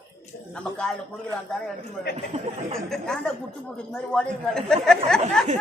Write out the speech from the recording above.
நம்ம காயில குடிக்கலாம் தானே எடுத்து போய். ஏன்டா குச்சி போட்டு மாதிரி ஓடி?